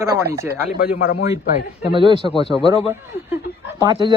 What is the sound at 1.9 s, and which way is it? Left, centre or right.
Speech, centre.